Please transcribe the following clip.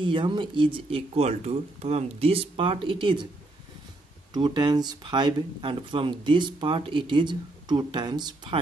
M is equal to, from this part it is 2 times 5 and from this part it is 2 times 5.